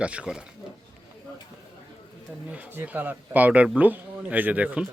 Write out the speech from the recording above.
কাজ করা। এটা নেক্সট যে কালারটা, পাউডার ব্লু, এই যে দেখুন।